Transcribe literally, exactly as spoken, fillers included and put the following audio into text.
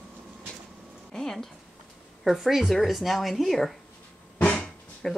And her freezer is now in here. Her